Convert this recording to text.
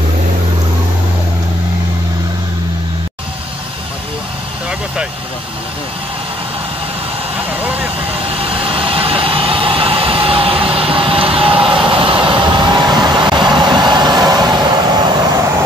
Se va a acostar ahí.